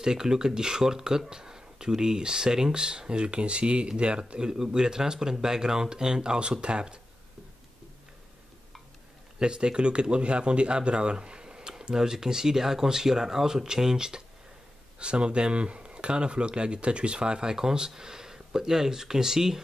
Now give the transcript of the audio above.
Take a look at the shortcut to the settings. As you can see, they are with a transparent background and also tabbed. Let's take a look at what we have on the AppDrawer. Now, as you can see, the icons here are also changed. Some of them kind of look like the TouchWiz 5 icons, but yeah, as you can see,